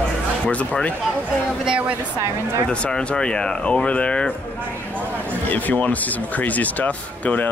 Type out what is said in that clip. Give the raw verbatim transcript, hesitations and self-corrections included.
Where's the party? Way over there where the sirens are. Where the sirens are? Yeah, over there. If you want to see some crazy stuff, go down.